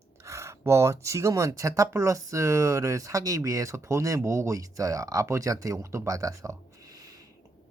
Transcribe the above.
뭐 지금은 제타 플러스를 사기 위해서 돈을 모으고 있어요. 아버지한테 용돈 받아서.